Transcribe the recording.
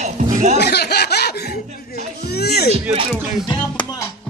But I won't hesitate. Come down for my.